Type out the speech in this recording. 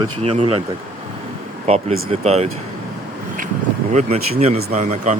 Чи ні, ну глянь так. Каплі злітають. Видно чи ні, не знаю на камеру.